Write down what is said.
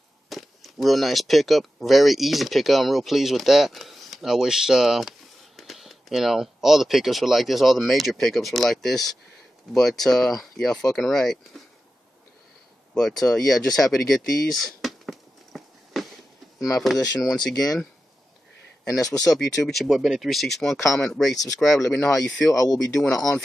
Real nice pickup. Very easy pickup. I'm real pleased with that. I wish, you know, all the pickups were like this. All the major pickups were like this. But, yeah, fucking right. But, yeah, just happy to get these in my possession once again. And that's what's up, YouTube. It's your boy Benny361. Comment, rate, subscribe. Let me know how you feel. I will be doing an on